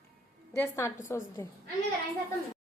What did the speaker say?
দেশ না, একটু সস দে। আমি পারতাম না।